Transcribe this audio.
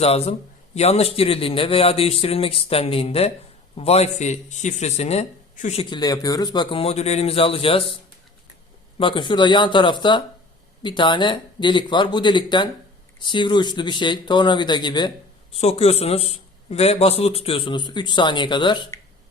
Lazım. Yanlış girildiğinde veya değiştirilmek istendiğinde Wi-Fi şifresini şu şekilde yapıyoruz. Bakın, modülü elimize alacağız. Bakın, şurada yan tarafta bir tane delik var. Bu delikten sivri uçlu bir şey, tornavida gibi sokuyorsunuz ve basılı tutuyorsunuz 3 saniye kadar.